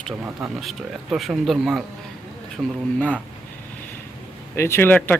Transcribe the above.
মাথা নষ্ট, এত সুন্দর মাল, এত সুন্দর উন্না। এই ছিল একটা।